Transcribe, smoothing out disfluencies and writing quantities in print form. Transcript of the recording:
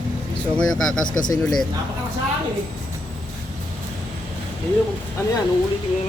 So ngayon kakaskasin ulit. Napakalakas sa hangin eh. Ano yan, uulitin ko.